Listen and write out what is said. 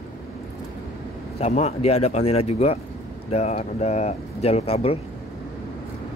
Sama dia ada panela juga dan ada jalur kabel.